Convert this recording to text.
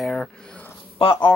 But